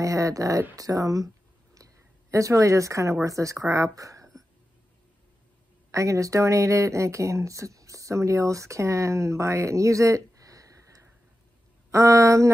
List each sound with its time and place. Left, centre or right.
0.0 s speech: right
5.9 s speech: right